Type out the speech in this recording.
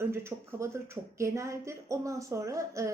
Önce çok kabadır, çok geneldir. Ondan sonra